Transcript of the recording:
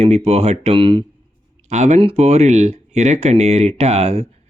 திரும்பி போகட்டும். அவன் போரில் இறக்க நேரிட்டால்.